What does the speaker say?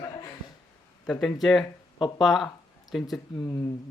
तर त्यांचे पप्पा त्यांचे.